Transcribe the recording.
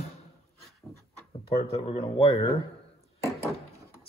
The part that we're going to wire.